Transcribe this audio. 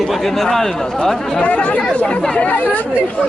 Próba generalna, tak?